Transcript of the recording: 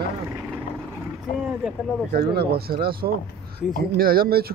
Sí, de acá al lado. Que cayó un aguacerazo. Sí, sí. Mira, ya me he hecho.